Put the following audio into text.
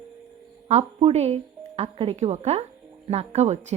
అప్పుడే అక్కడికి ఒక నక్క వచ్చింది.